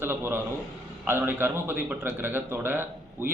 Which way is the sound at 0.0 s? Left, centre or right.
Right.